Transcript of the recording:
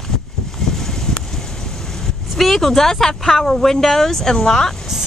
This vehicle does have power windows and locks.